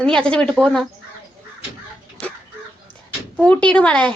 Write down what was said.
നീ അച്ഛൻ വീട്ടിൽ പോകുന്ന പൂട്ടിയിടും മോളെ.